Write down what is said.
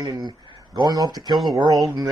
and going off to kill the world and